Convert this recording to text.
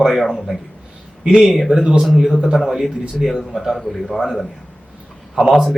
പറയുകയാണെന്നുണ്ടെങ്കിൽ ഇനി വരും ദിവസങ്ങളിൽ ഇതൊക്കെ തന്നെ വലിയ തിരിച്ചടിയാകുന്നത് മറ്റാർക്കുമല്ല, ഇറാന് തന്നെയാണ്. ഹമാസിന്റെ